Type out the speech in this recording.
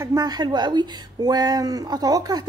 حجمها حلو قوي، واتوقع.